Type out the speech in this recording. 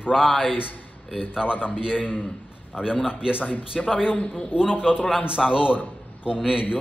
Price, estaba también, habían unas piezas y siempre había uno que otro lanzador con ellos.